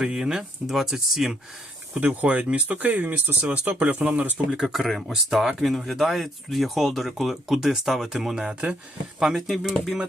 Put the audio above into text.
України 27, куди входять місто Київ, місто Севастополь, Автономна Республіка Крим. Ось так він виглядає. Тут є холдери, куди ставити монети. Пам'ятні.